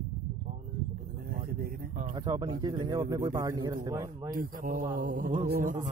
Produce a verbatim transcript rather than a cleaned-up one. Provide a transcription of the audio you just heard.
ऐसे देख रहे हैं। अच्छा अपन नीचे चलेंगे, अब अपने कोई पहाड़ नहीं है रास्ते में।